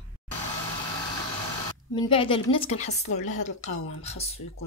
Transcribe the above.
من بعد البنات كنحصلوا على هذا القوام، خاصو يكون.